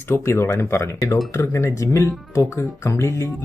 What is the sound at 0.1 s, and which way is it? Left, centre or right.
Speech, left.